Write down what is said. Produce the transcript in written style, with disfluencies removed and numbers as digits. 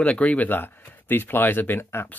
Will agree with that. These pliers have been absolutely